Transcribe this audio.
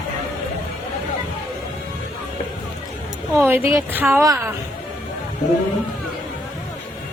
ও, এদিকে খাওয়া।